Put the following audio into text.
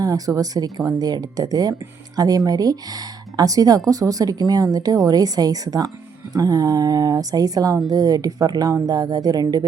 சுபஸ்ரீக்கு வந்து எடுத்தது. அதே மாதிரி அஸ்விதாவுக்கும் சுபஸ்ரீக்குமே வந்துட்டு ஒரே சைஸு தான். சைஸெல்லாம் வந்து டிஃபர்லாம் வந்து ஆகாது. ரெண்டு.